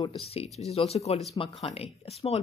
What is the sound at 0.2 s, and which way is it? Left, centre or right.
Speech, left.